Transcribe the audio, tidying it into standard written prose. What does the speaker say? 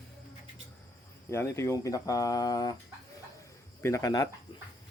Yan, ito yung pinaka nut.